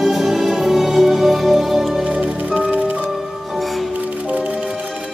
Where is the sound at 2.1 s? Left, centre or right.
Right.